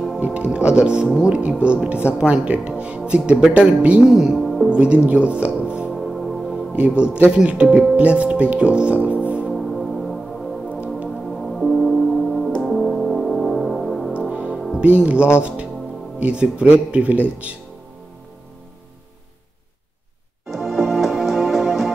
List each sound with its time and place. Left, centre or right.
0.2 s speech: right
4.0 s speech: centre
4.6 s speech: centre
5.9 s music: centre
6.7 s speech: centre
9.5 s music: centre
11.4 s music: centre
14.8 s speech: right
20.4 s music: centre